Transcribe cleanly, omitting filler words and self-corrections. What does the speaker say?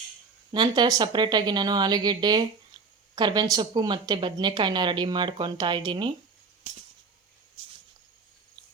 ನಂತರ ಸಪ್ರೇಟಾಗಿ ನಾನು ಆಲೂಗೆಡ್ಡೆ, ಕರ್ಬೇವಿನ ಸೊಪ್ಪು ಮತ್ತು ಬದನೆಕಾಯಿನ ರೆಡಿ ಮಾಡ್ಕೊತಾ ಇದ್ದೀನಿ.